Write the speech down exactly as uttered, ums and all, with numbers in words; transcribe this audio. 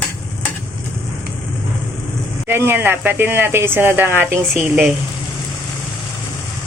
Ganyan na, pwede na natin isunod ang ating sili.